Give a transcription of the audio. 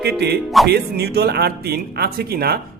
সকেটে phase neutral earthing আছে কিনা।